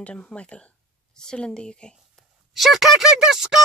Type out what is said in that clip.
Michael. Still in the UK. Sure, Kathleen, the